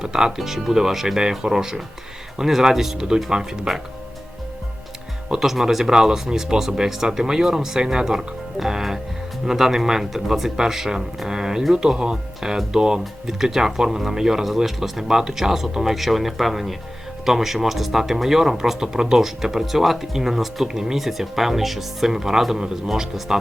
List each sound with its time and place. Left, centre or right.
0.0 s speech: centre
0.3 s speech: centre
5.3 s speech: centre